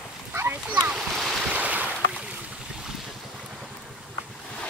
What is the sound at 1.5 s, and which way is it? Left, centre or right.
Boat, right.